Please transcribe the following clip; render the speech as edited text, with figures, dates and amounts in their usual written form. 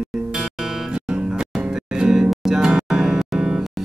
Nang te chai.